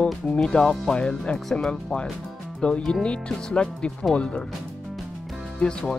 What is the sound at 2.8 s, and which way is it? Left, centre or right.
Speech, centre.